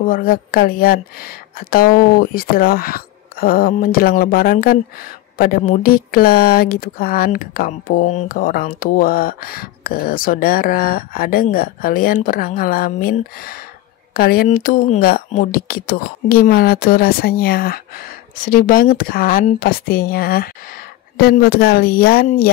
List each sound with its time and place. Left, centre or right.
0.0 s a woman's voice: left